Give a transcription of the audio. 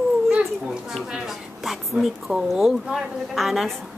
That's Nicole, Anna's.